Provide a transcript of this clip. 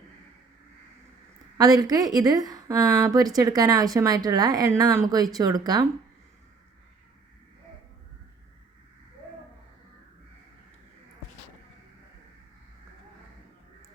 അതിലേക്ക് ഇത് പൊരിച്ചെടുക്കാൻ ആവശ്യമായിട്ടുള്ള എണ്ണ നമുക്ക് ഒഴിച്ചു കൊടുക്കാം.